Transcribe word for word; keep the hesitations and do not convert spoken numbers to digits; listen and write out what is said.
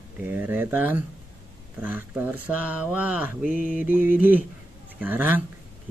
Deretan traktor sawah. Widih, widih. Sekarang.